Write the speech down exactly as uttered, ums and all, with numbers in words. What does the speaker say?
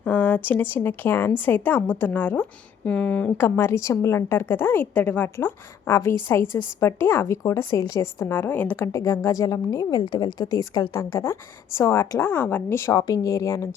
చిన్న చిన్న క్యాన్స్ అయితే అమ్ముతున్నారు. ఇంకా మర్రి చెంబులు అంటారు కదా ఇత్తడి వాటిలో, అవి సైజెస్ బట్టి అవి కూడా సేల్ చేస్తున్నారు. ఎందుకంటే గంగాజలంని వెళ్తూ వెళ్తూ తీసుకెళ్తాం కదా, సో అట్లా అవన్నీ షాపింగ్ ఏరియా నుంచి.